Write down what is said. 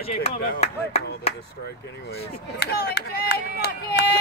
Kicked out and they called it a strike anyways. Let's go, AJ. Come on, kid.